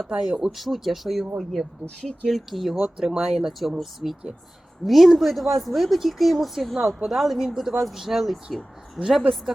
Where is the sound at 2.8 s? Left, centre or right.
Centre.